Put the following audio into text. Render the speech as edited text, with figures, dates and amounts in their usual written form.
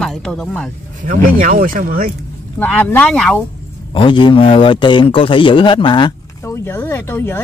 Mời tôi cũng mời. Không biết nhậu rồi sao mời? Mà nó nhậu. Ủa gì mà rồi tiền cô Thủy giữ hết mà. Tôi giữ.